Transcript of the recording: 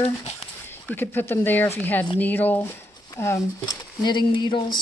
You could put them there if you had knitting needles.